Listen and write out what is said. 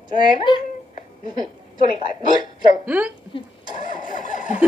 25. 25. So.